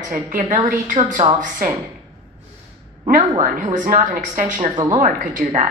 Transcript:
The ability to absolve sin. No one who was not an extension of the Lord could do that.